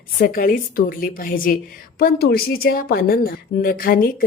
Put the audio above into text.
सकाळीच तोडली पाहिजे, पण तुळशीच्या पानांना नखाने.